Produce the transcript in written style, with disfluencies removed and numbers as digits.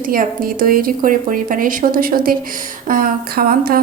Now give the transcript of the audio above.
আপনি তৈরি করে পরিবারের সদস্যদের খাওয়ান।